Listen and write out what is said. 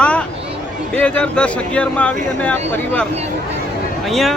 આ 2010-11માં આવી અને આ પરિવાર અહીંયા.